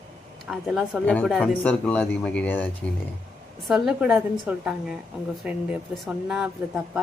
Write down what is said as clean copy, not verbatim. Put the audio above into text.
அதெல்லாம் எனக்கு ஃப்ரெண்ட்ஸ் சொல்லக்கூடாதுன்னு சர்க்கிள்லாம் அதிகமாக கிடையாது ஆக்சுவலி. சொல்லக்கூடாதுன்னு சொல்லிட்டாங்க உங்கள் ஃப்ரெண்டு. அப்புறம் சொன்னால் அப்புறம் தப்பாக.